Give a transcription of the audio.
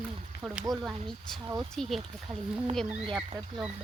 થોડું બોલવાની ઈચ્છા ઓછી છે, એટલે ખાલી મૂંગે મૂંગે આપણે બ્લોગ.